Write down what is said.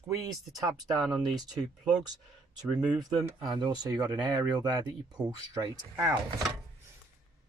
Squeeze the tabs down on these two plugs to remove them, and also you've got an aerial there that you pull straight out.